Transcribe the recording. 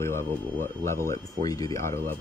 Level it before you do the auto level.